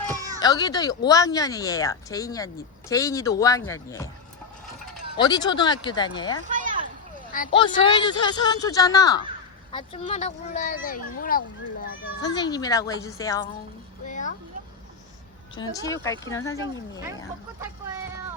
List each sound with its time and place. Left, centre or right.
0.3 s speech: centre
5.1 s speech: centre
6.5 s a sound: right
7.3 s speech: left
7.6 s speech: centre
12.2 s speech: centre
14.1 s a sound: left
15.5 s speech: centre